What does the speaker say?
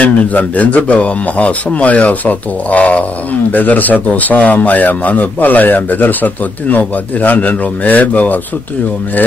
Mizam Benza Baba Maha Samaya Sato A Bedar Sato Samaya Manu Palaya Bedar Sato Tinoba Tiran Rendo Me Baba Sutuyo Me.